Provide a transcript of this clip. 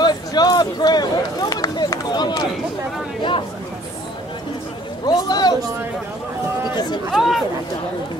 Good job, Graham. Roll out. Because it was for my daughter.